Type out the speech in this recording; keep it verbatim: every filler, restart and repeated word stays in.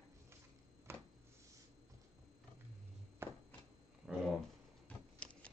Right on.